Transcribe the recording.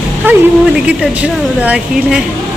അയ്യോ, എനിക്ക് ടെൻഷൻ ആവുന്നത് ആഹീനെ.